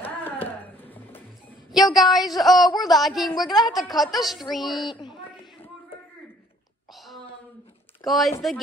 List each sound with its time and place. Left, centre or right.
0.0 s music: centre
1.9 s speech: centre
4.8 s a sound: centre
8.0 s speech: centre